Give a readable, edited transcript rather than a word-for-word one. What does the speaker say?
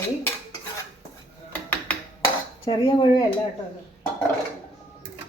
ചെറിയ കൊഴുവയല്ല കേട്ടോ അത്.